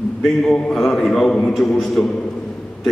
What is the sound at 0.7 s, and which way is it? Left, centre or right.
A man's voice, centre.